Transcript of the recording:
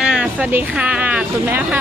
สวัสดีค่ะ คุณแม่พา